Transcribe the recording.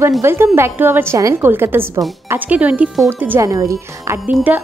Welcome back to our channel Kolkata's Bong. আজকে 24 জানুয়ারি আর দিনটা